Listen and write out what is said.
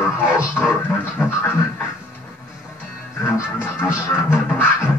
Faster, hit it quick. Hit it.